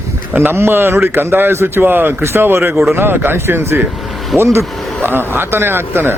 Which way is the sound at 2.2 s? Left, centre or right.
Right.